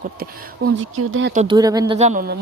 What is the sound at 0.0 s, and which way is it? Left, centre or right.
Speech, right.